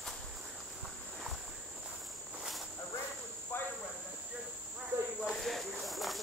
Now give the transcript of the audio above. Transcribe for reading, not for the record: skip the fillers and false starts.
I ran through a spider web and that scared the crap. So you like that?